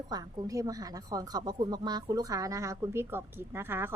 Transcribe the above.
ขวางกรุงเทพมหานครขอบพระคุณมากๆคุณลูกค้านะคะ คุณพี่กอบกิจนะคะ